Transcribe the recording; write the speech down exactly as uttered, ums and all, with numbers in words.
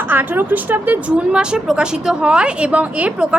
আঠারো খ্রিস্টাব্দের জুন মাসে প্রকাশিত হয় এবং এর প্রকাশ।